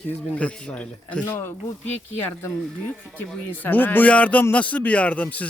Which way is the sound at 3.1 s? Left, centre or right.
Left.